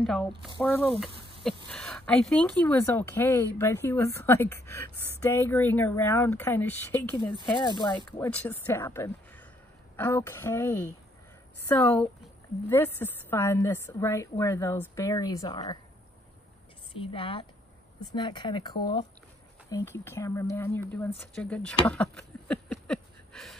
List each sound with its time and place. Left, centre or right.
0.0 s speech: centre
0.5 s speech: centre
1.4 s speech: centre
11.8 s speech: centre
17.0 s speech: centre